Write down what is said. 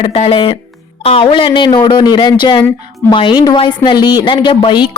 ಮಾಡ್ತಾಳೆ. ಅವಳನ್ನೇ ನೋಡೋ ನಿರಂಜನ್ ಮೈಂಡ್ ವಾಯ್ಸ್ನಲ್ಲಿ ನನಗೆ ಬೈಕ್.